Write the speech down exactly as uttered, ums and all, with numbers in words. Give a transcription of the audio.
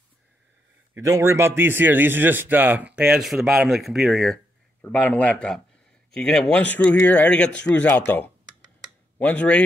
You don't worry about these here. These are just uh, pads for the bottom of the computer here, for the bottom of the laptop. You can have one screw here. I already got the screws out though. One's right